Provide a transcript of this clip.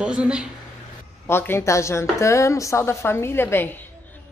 Né? Ó quem tá jantando, sal da família, bem.